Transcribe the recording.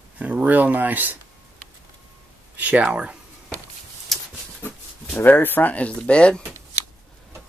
And a real nice shower. The very front is the bed.